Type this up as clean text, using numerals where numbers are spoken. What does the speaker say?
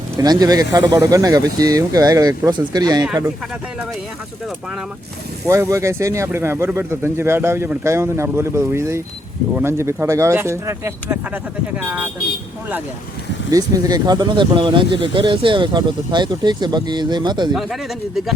નાનજીભાઈ કે ખાડો બાડો કરી નાખે, પછી શું કહેવાય, આગળ પ્રોસેસ કરીએ. અહીંયા ખાડો ખાડા થયેલા ભાઈ, અહીંયા હાસુ કહેતો પાણામાં. કોઈ બોય કઈ છે નહીં આપણી પાસે, બરોબર? તો ધનજીભાઈ આડા આવી જાય, પણ કાંઈ વાંધો નહીં, આપણે ઓલી બધું વહી જઈ. તો નાનજીભાઈ ખાડા ગાળે છે. ટેસ્ટર ટેસ્ટર ખાડા થતા છે કે આ તને શું લાગે? ડિસમિસ કઈ ખાડો ન થાય, પણ હવે નાનજીભાઈ કરે છે. હવે ખાડો તો થાય તો ઠીક છે, બાકી જય માતાજી. ગાડી.